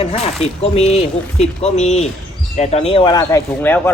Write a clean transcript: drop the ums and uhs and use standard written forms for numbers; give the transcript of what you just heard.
50ก็มี60ก็มี แต่ตอนนี้เวลาใส่ถุงแล้วก็